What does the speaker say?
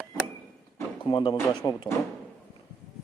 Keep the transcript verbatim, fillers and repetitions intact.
Kumandamızı açma butonu.